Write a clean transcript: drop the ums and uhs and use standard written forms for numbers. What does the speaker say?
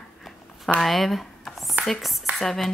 5, 6, 7,